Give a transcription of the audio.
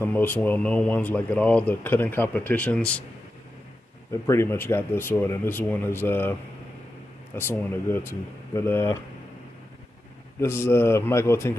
The most well-known ones, like at all the cutting competitions, they pretty much got this sword, and this one is that's the one to go to. But this is Michael Tinker.